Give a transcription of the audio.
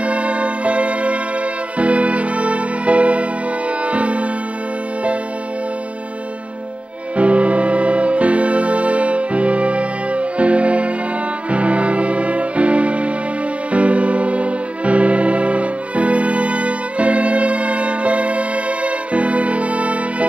(no speech)